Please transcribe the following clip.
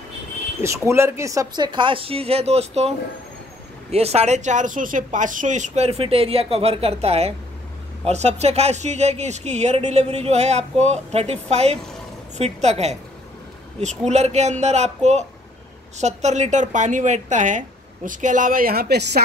इस कूलर की सबसे खास चीज़ है दोस्तों, ये 450 से 500 square feet area cover करता है। और सबसे खास चीज़ है कि इसकी एयर डिलीवरी जो है आपको 35 फीट तक है। इस कूलर के अंदर आपको 70 लीटर पानी बैठता है। उसके अलावा यहाँ पे।